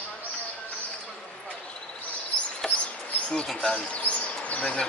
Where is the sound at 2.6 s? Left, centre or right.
Centre.